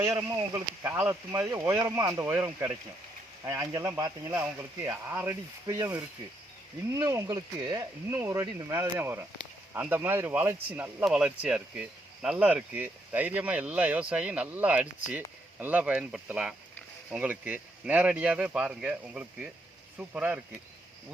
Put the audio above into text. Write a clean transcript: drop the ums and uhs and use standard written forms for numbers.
உயரமும் உங்களுக்கு காலத்து மாதிரியே உயரமும் அந்த உயரம் கிடைக்கும். அங்கெல்லாம் பார்த்தீங்களா உங்களுக்கு 6 அடி இப்பயும் இருக்குது. இன்னும் உங்களுக்கு இன்னும் ஒரு அடி இந்த மேலே தான் வரும். அந்த மாதிரி வளர்ச்சி நல்ல வளர்ச்சியாக இருக்குது, நல்லா இருக்குது. தைரியமாக எல்லா விவசாயியும் நல்லா அடித்து நல்லா பயன்படுத்தலாம். உங்களுக்கு நேரடியாகவே பாருங்கள், உங்களுக்கு சூப்பராக இருக்குது.